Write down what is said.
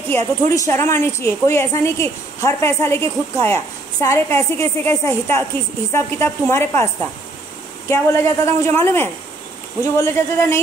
किया तो थोड़ी शर्म आनी चाहिए। कोई ऐसा नहीं कि हर पैसा लेके खुद खाया, सारे पैसे कैसे का हिसाब किताब तुम्हारे पास था। क्या बोला जाता था मुझे मालूम है? मुझे बोला जाता था नहीं।